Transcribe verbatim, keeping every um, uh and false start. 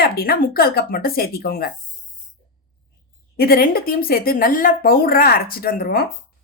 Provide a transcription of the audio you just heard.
அப்படின்னா முக்கால் கப் மட்டும் சேர்த்திக்கோங்க. இது ரெண்டுத்தையும் சேர்த்து நல்லா பவுடராக அரைச்சிட்டு வந்துடுவோம்.